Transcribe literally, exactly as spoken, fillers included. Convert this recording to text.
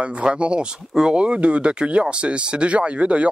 Vraiment heureux d'accueillir, c'est déjà arrivé d'ailleurs.